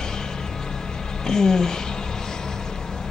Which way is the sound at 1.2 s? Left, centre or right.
Left.